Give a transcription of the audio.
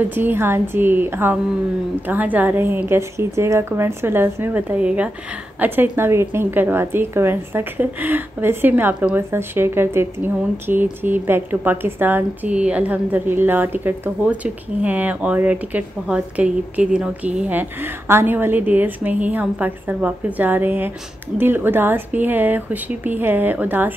जी हाँ जी, हम कहाँ जा रहे हैं गेस कीजिएगा, कमेंट्स में लाज़मी बताइएगा। अच्छा, इतना वेट नहीं करवाती कमेंट्स तक। वैसे मैं आप लोगों के साथ शेयर कर देती हूँ कि जी बैक टू पाकिस्तान जी अल्हम्दुलिल्लाह टिकट तो हो चुकी हैं और टिकट बहुत करीब के दिनों की है। आने वाले डेज़ में ही हम पाकिस्तान वापस जा रहे हैं। दिल उदास भी है, खुशी भी है। उदास।